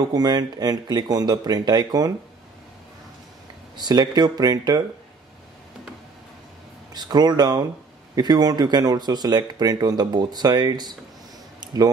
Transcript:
Document and click on the print icon. Select your printer. Scroll down. If you want, you can also select print on the both sides.